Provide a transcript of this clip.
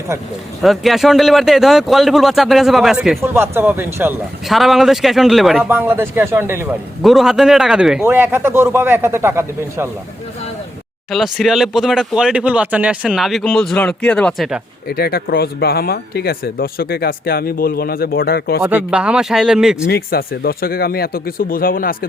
থাকবে। অর্থাৎ cash on ডেলিভারিতে এই ধরনের কোয়ালিটিফুল বাচ্চা আপনার কাছে পাবে আজকে। ফুল বাচ্চা পাবে ইনশাল্লাহ। সারা Bangladesh cash on delivery. Sara Bangladesh cash on delivery. গরু হাতে নিয়ে টাকা দেবে। ও এক হাতে গরু পাবে, এক হাতে টাকা দেবে ইনশাল্লাহ। ইনশাআল্লাহ। সিরিয়ালে প্রথমে একটা কোয়ালিটিফুল বাচ্চা নিয়ে আসছেন, নাভি কম্বল ঝুলানো, কি জাতের বাচ্চা এটা? এটা একটা ক্রস ব্রাহ্মা, ঠিক আছে। দর্শকের কাছকে আমি বলবো না যে বর্ডার ক্রস, অর্থাৎ বাহামা সাইলের মিক্স। মিক্স আছে। দর্শকের আমি এত কিছু বোঝাবো না আজকে।